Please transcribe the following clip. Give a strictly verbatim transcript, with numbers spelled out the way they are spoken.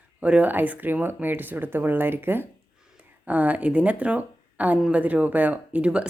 ഒരു ഐസ്ക്രീം മേടിച്ചു കൊടുത്തു പിള്ളേർക്ക്. ഇതിനെത്ര അൻപത് രൂപയോ ഇരുപത്.